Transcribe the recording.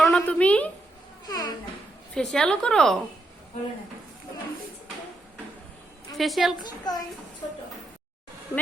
না তুমি? ফেসিয়ালও করো? ফেসিয়াল।